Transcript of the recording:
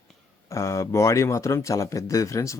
Body మాత్రం చాలా పెద్దది ఫ్రెండ్స్.